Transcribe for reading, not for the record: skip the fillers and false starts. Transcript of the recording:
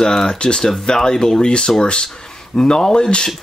Just a valuable resource. Knowledge.